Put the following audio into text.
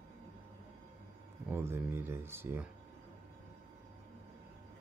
All the meter is here.